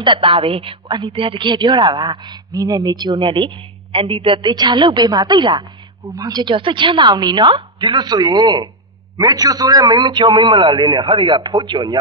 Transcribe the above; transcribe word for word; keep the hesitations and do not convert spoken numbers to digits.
တက်သားပဲ။ဟိုအန်တီတဲကတကယ်ပြောတာပါ။မင်းနဲ့မေချိုနဲ့လေအန်တီတဲတေချာလှုပ်ပေးမှာသိလား။ဟိုမောင်ကျော်ကျော်စိတ်ချမ်းသာအောင်နေနော် ဒီလိုဆိုရင်မေချိုဆိုတဲ့မိန်းမချောမိန်းမလာလေးနဲ့ဟာဒီကဖိုးကြော်ည။